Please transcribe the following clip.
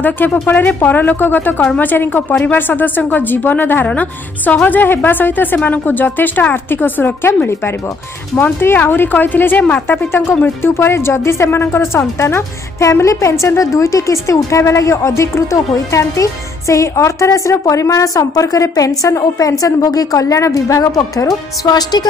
ପଦକ୍ଷେପ ଫଳରେ ପରଲୋକଗତ କର୍ମଚାରୀଙ୍କ ପରିବାର ସଦସ୍ୟଙ୍କ ଜୀବନ ଧାରଣ ସହଜ ହେବା ସହିତ ସେମାନଙ୍କୁ ଯଥେଷ୍ଟ ଆର୍ଥିକ ସୁରକ୍ଷା ମିଳିପାରିବ। ମନ୍ତ୍ରୀ ଆହୁରି କହିଥିଲେ ଯେ ମାତାପିତାଙ୍କ ମୃତ୍ୟୁ ପରେ ଯଦି ସେମାନଙ୍କର ସନ୍ତାନ ଫ୍ୟାମିଲି ପେନ୍ସନର ଦୁଇଟି କିସ୍ତି ଉଠାଇବା ଲାଗି ଅଧିକୃତ ହୋଇଥାନ୍ତି, ସେହି ଅର୍ଥରାଶିର ପରିମାଣ ସମ୍ପର୍କରେ ପେନ୍ସନ ଓ ପେନ୍ସନଭୋଗୀ କଲ୍ୟାଣ ବିଭାଗ ପକ୍ଷରୁ ସ୍ପଷ୍ଟୀକରଣ।